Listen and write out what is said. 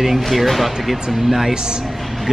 Sitting here about to get some nice,